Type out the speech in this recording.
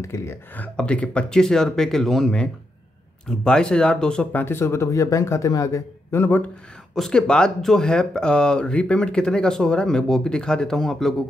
के लिए। अब देखिए 25,000 रुपये के लोन में 22,235 रुपये तो भैया बैंक खाते में आ गए, you know but उसके बाद जो है रीपेमेंट कितने का शो हो रहा है मैं वो भी दिखा देता हूँ आप लोगों को।